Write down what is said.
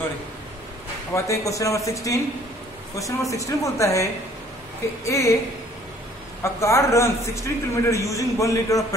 Sorry, अब आते हैं question number 16। Question number 16 बोलता है कि a car run 16 kilometre using 1 litre of।